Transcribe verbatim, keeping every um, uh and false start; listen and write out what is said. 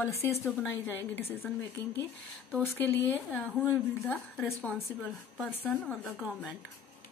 Policies जो बनाई जाएंगी डिसीजन मेकिंग की, तो उसके लिए who will be the responsible person और the government.